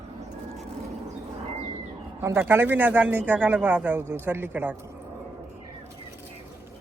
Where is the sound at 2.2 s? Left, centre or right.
Centre.